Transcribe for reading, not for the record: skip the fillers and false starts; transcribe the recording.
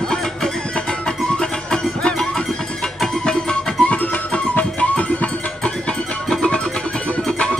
(no speech)